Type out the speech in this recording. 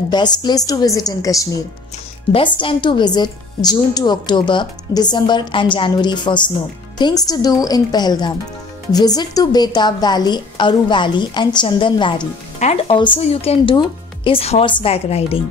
Best place to visit in Kashmir. Best time to visit June to October, December and January for snow. Things to do in Pahalgam. Visit to Betab Valley, Aru Valley and Chandan Valley. And also you can do is horseback riding.